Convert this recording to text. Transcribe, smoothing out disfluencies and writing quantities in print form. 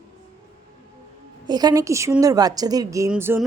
এখানে কি সুন্দর বাচ্চাদের গেম জোন।